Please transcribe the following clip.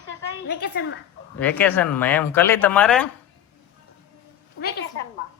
વેકેશનમાં. વેકેશનમાં એમ. કલી, તમારે? વેકેશનમાં.